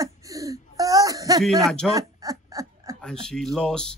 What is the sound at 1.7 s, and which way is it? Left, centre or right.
Speech, centre.